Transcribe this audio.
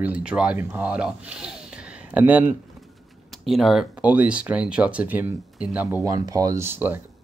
Really drive him harder. And then, you know, all these screenshots of him in number one pos, like.